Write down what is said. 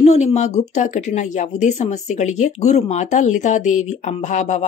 ಇನ್ನು ನಿಮ್ಮ ಗುಪ್ತ ಕಠಿಣ ಯಾವುದೇ ಸಮಸ್ಯೆಗಳಿಗೆ ಗುರು ಮಾತಾ ಲಲಿತಾದೇವಿ ಅಂಬಾಭವ.